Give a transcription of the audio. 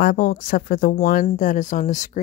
Bible except for the one that is on the screen.